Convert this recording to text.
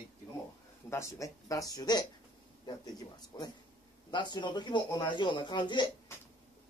っていうのもダッシュね、ダッシュでやっていきます。これね、ダッシュの時も同じような感じで。